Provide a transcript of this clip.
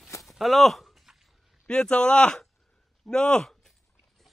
Hello，别走了，No。